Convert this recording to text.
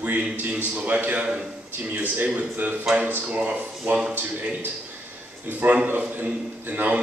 Between Team Slovakia and Team USA with the final score of 1-8 in front of an